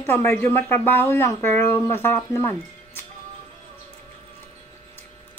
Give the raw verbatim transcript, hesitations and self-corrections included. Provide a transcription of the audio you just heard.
Ito, medyo matrabaho lang pero masarap naman.